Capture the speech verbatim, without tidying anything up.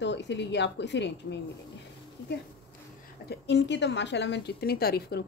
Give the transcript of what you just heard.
तो इसीलिए ये आपको इसी रेंज में ही मिलेंगे, ठीक है। अच्छा, इनकी तो माशाल्लाह मैं जितनी तारीफ़ करूँ।